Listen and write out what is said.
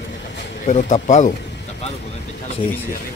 Pero tapado. Tapado con el techado. Sí, sí.